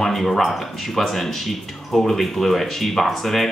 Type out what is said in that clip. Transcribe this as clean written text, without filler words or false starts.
You were robbed. She wasn't. She totally blew it. She Vosovic.